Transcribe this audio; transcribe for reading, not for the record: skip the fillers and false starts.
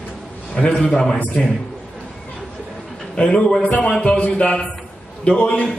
I just look at my skin. And you know, when someone tells you that the only